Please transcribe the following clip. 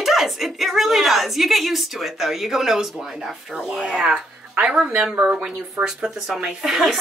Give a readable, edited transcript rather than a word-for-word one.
It does. It really does. You get used to it, though. You go nose blind after a while. Yeah. I remember when you first put this on my face.